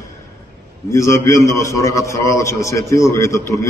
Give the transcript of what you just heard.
Незабвенного Сурагат Хаваловича Асятилова этот турнир.